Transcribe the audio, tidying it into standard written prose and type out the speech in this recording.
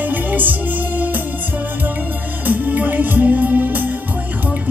你是错误，不会后悔。